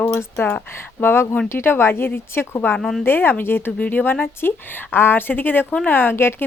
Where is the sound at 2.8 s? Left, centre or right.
Centre.